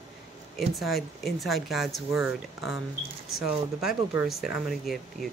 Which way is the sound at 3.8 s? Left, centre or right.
Centre.